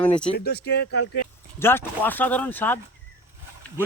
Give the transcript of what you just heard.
নিচ্ছি। ফেরদৌসকে কালকে জাস্ট অসাধারণ স্বাদ।